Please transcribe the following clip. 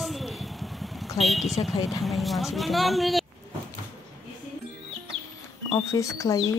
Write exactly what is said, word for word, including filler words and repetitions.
Khlai kisa khlai thangnai wansugui tongo. Office khlai.